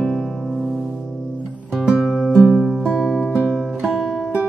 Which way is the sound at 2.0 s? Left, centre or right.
Centre.